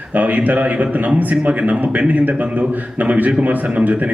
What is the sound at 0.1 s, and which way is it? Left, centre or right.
A man's voice, right.